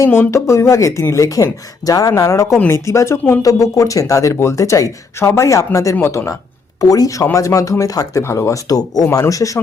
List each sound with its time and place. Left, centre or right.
0.0 s speech: left
6.8 s speech: left